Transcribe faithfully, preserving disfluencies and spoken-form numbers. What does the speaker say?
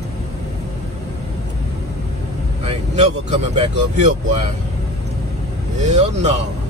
I ain't never coming back up here, boy. Hell no.